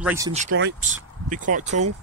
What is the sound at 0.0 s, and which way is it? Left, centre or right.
Speech, centre.